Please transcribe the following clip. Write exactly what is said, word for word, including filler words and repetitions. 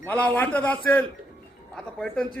मला वाटत असेल आता पैठणची.